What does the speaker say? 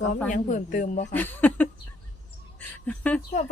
ก็มีหยังเพิ่มเติมบ่คะ ความ